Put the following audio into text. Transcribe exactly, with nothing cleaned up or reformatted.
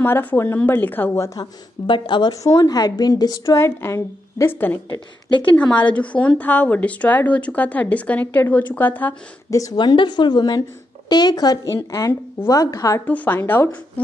हमारा phone number लिखा हुआ था। But our phone had been destroyed and disconnected. लेकिन हमारा जो फ़ोन था वो डिस्ट्रॉयड हो चुका था, डिसकनेक्टेड हो चुका था। This wonderful woman take her in and worked hard to find out.